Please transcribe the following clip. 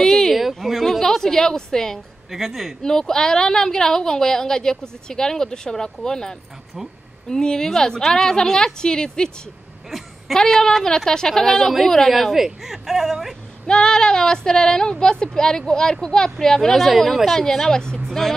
Tuvuga aho tugiye gusenga. Reka genda. Nuko aranambwira ahubwo ngo agiye kuza i Kigali, ngo dushobora kubonana. Apo. Ni ibibazo, araza mwakiriza iki? Ko ariyo mpamvu natashakaga no Araza muri guhura nawe. Privé. None areba waserere n'umubosi ari kuguha préavis, none Urazanye abonye utangiye n'abashyitsi. None.